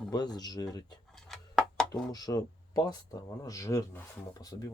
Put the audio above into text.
Обезжирить. Тому що паста, вона жирна сама по собі.